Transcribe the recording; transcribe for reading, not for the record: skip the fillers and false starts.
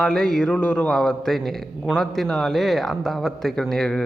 இருளுறும் அவத்தை, குணத்தினாலே அந்த அவத்தைகள்.